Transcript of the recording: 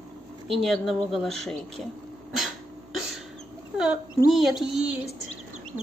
И ни одного голошейки. Нет, есть.